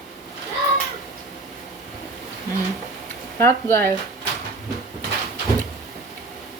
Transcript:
Sarap, guys.